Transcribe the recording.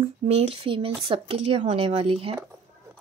Male female सबके लिए होने वाली है।